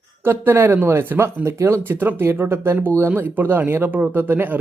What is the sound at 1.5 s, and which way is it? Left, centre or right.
Speech, right.